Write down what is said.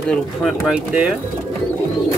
Little print right there.